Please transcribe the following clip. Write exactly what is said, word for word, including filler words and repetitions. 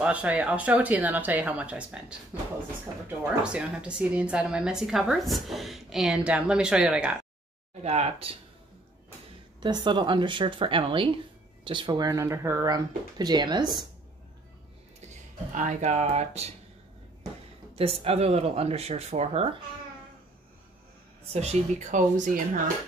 I'll show you, I'll show it to you and then I'll tell you how much I spent. I'm gonna close this cupboard door so you don't have to see the inside of my messy cupboards. And um, let me show you what I got. I got this little undershirt for Emily, just for wearing under her um, pajamas. I got this other little undershirt for her, so she'd be cozy in her